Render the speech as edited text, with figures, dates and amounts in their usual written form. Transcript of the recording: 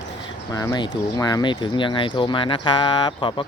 มาไม่ถูกมาไม่ถึงยังไงโทรมานะครับขอบพระ